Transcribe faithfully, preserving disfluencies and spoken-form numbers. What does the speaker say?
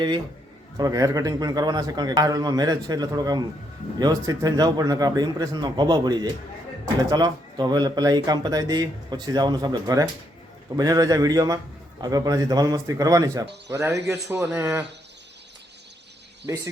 એવી થોડોક hair cutting પણ કરવાના છે, કારણ કે આ રોલમાં મેરેજ છે એટલે થોડોક આમ વ્યવસ્થિત થઈને જવું પડે, નકર આપણે ઇમ્પ્રેશનમાં ગોબા પડી જાય. એટલે ચલો, તો હવે પહેલાં એ કામ પતાવી દઈએ, પછી જવાનું છે આપણે ઘરે. તો બને રહેજા વિડીયોમાં, આગળ પણ હજી ધમાલ મસ્તી કરવાની છે. ઘરે આવી ગયો છું અને બેસી.